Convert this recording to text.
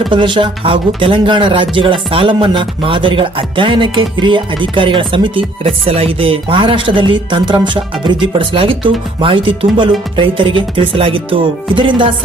ಪ್ರದೇಶ ಹಾಗೂ ತೆಲಂಗಾಣ ರಾಜ್ಯಗಳ ಸಾಲ ಮನ್ನಾ ಮಾದರಿಗಳ ಅಧ್ಯಯನಕ್ಕೆ ಹಿರಿಯ ಅಧಿಕಾರಿಗಳ ಸಮಿತಿ ರಚಿಸಲಾಗಿದೆ. ಮಹಾರಾಷ್ಟ್ರದಲ್ಲಿ ತಂತ್ರಾಂಶ ಅಭಿವೃದ್ಧಿಪಡಿಸಲಾಗಿತ್ತು. ಮಾಹಿತಿ ತುಂಬಲು ರೈತರಿಗೆ ತಿಳಿಸಲಾಗಿತ್ತು. ಇದರಿಂದ.